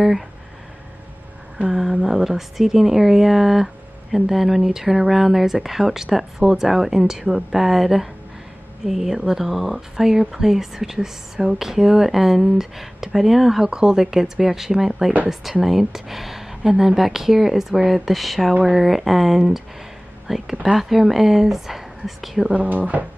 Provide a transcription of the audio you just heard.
A little seating area, and then when you turn around, there's a couch that folds out into a bed, a little fireplace, which is so cute, and depending on how cold it gets, we actually might light this tonight. And then back here is where the shower and like bathroom is. This cute little